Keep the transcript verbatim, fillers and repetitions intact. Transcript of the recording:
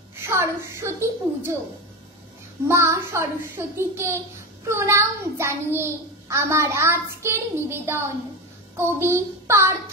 সরস্বতী পুজো। মা সরস্বতীকে প্রণাম জানিয়ে আমার আজকের নিবেদন কবি পার্থ।